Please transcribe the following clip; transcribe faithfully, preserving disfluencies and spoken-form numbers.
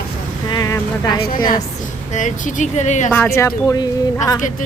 হ্যাঁ, আমরা ডায়েটে আছি। চিটিং করে। ভাজা পড়ি না। আজকে।